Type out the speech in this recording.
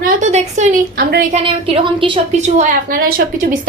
আপনারা তো দেখছইনি আমরা এখানে কিরকম কি সবকিছু হয়, আপনারা সবকিছু।